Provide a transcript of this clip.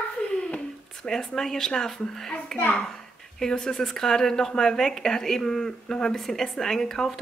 Zum ersten Mal hier schlafen. Genau. Herr Justus ist gerade nochmal weg. Er hat eben nochmal ein bisschen Essen eingekauft.